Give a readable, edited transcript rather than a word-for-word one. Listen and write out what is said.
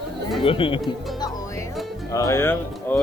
The oil. Okay.